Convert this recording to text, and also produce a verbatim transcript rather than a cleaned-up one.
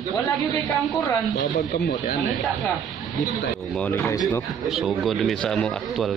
Wala gyud kay kaangkuran. Babag kamot yan eh. Mangita ka. So, mao ni guys, no. Sugod mi sa among actual.